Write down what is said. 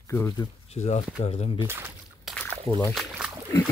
Gördüm, size aktardığım bir olay.